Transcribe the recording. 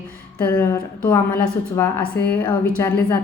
तर तो आम्हाला सुचवा असे विचारले जात.